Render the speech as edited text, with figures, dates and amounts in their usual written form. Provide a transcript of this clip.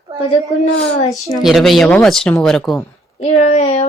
11వ వచనం 20వ వచనము వరకు. 20వ.